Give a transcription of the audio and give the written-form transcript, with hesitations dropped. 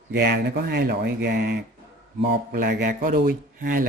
Gà nó có hai loại gà, một là gà có đuôi, hai là.